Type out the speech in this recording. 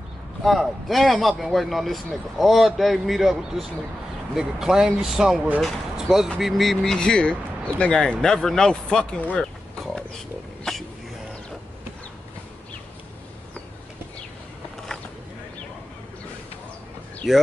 Ah, damn, I've been waiting on this nigga all day. Meet up with this nigga. Nigga claim me somewhere. Supposed to be meeting me here. This nigga ain't never no fucking where. Call this little nigga, see what he on.